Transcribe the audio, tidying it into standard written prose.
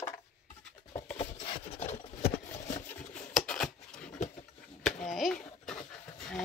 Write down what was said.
Okay.